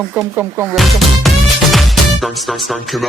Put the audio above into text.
Come, come, come, welcome.